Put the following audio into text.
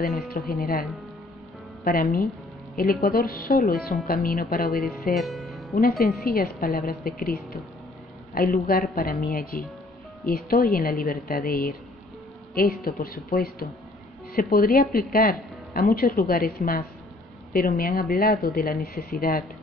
De nuestro general. Para mí, el Ecuador solo es un camino para obedecer unas sencillas palabras de Cristo. Hay lugar para mí allí y estoy en la libertad de ir. Esto, por supuesto, se podría aplicar a muchos lugares más, pero me han hablado de la necesidad.